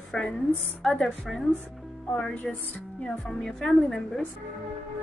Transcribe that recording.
Friends, other friends, or just, from your family members.